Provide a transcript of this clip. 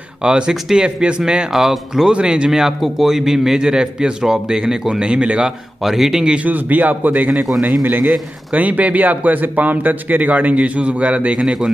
60 FPS में close range में आपको कोई भी major FPS drop देखने को नहीं मिलेगा और हीटिंग इश्यूज भी आपको देखने को नहीं मिलेंगे। कहीं पे भी आपको ऐसे पाम टच के रिगार्डिंग इश्यूज वगैरह देखने को।